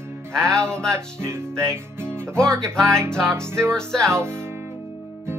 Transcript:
How much to think the porcupine talks to herself.